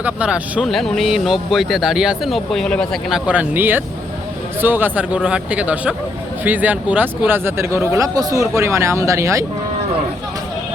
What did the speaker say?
আপনারা শুনলেন উনি 90-তে দাঁড়িয়ে আছে, 90 হলে বেচা কেনা করার নিয়ত। চৌগাছার গরুর হাট থেকে দর্শক ফ্রিজিয়ান কুরাস জাতের গরুগুলা প্রচুর পরিমাণে আমদানি হয়।